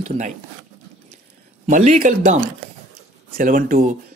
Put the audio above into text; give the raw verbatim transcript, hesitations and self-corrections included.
మళ్ళీ కలుద్దాం. సెలవంటూ.